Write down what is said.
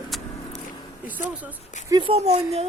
İstiyor musunuz? FIFA mı oynayalım?